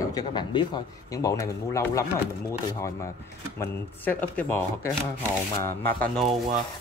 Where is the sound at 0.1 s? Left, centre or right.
Centre.